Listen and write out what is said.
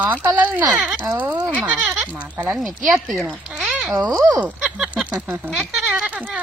කලල් නෑ. ඔව් මා කලල් මිටියක් තියෙනවා. ඔව්.